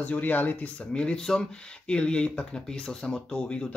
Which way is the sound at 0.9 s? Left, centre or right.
Centre.